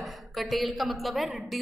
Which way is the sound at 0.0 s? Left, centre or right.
Centre.